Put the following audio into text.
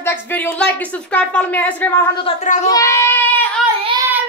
Next video, like and subscribe. Follow me on Instagram, Alejandro Trago. Yeah! Oh yeah!